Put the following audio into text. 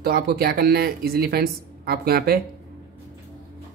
तो आपको क्या करना है, इजीली फ्रेंड्स आपको यहाँ पे।